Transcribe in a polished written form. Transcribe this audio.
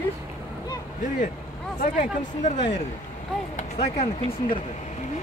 Берге. Стакан кім сындырды ана жерде? Стаканды кім сындырды?